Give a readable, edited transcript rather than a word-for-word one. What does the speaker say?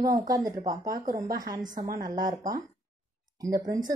இவன் உட்காந்துட்டு இருப்பான். பார்க்க ரொம்ப ஹேண்ட்ஸமாக நல்லா இருப்பான். இந்த பிரின்சஸ்.